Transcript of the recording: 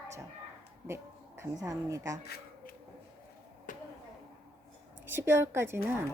네, 감사합니다. 12월까지는.